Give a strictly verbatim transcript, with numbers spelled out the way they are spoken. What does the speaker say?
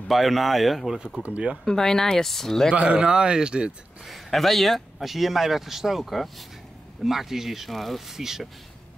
Bayonaaien, hoor ik van Koek en Bier. Bayonayes. Lekker. Bayonaaien is dit. En weet je, als je hiermee werd gestoken, dan maakte hij zich zo'n heel vieze.